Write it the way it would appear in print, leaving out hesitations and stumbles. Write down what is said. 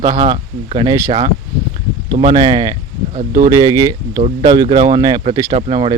ಗಣೇಶ ತುಂಬಾ ಅದ್ಧೂರಿಯಾಗಿ ದೊಡ್ಡ ವಿಗ್ರಹವನ್ನೇ ಪ್ರತಿಷ್ಠಾಪನೆ ಮಾಡಿ.